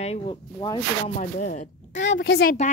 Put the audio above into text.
Why is it on my bed? Because I buy.